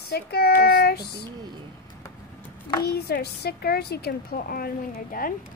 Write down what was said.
Stickers. These are stickers you can put on when you're done.